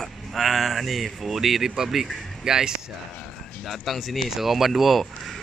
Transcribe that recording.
Ah, ni Foodie Republic guys. Datang sini Seremban 2.